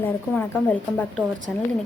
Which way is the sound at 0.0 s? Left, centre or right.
Centre.